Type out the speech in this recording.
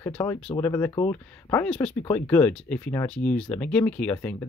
Archetypes or whatever they're called. Apparently it's supposed to be quite good if you know how to use them. They're gimmicky, I think, but